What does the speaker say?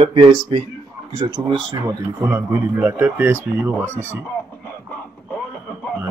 PSP qui se trouve sur mon téléphone Android, l'émulateur PSP, le voici ici.